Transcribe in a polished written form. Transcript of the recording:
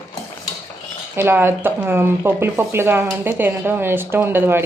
ఇలా పప్పులు పప్పులుగా అంటే తినడం ఇష్టం ఉండదు వాడికి.